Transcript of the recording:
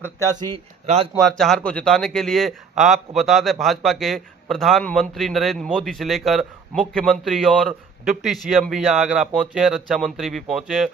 प्रत्याशी राजकुमार चाहर को जिताने के लिए आपको बता दें, भाजपा के प्रधानमंत्री नरेंद्र मोदी से लेकर मुख्यमंत्री और डिप्टी सीएम भी यहाँ आगरा पहुंचे हैं, रक्षा मंत्री भी पहुंचे हैं।